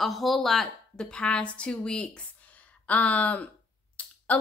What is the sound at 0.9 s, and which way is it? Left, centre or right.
A woman's voice, centre.